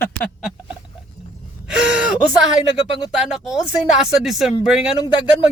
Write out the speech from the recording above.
Usahay nagapangutana ko unsay naa sa December, nganong daghan man.